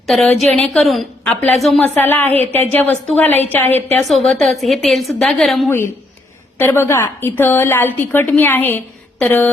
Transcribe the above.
तर जेणेकरून आपला जो मसाला आहे, त्या ज्या वस्तू घालायच्या आहेत त्यासोबतच हे तेल सुद्धा गरम होईल. तर बघा, इथं लाल तिखट मी आहे तर.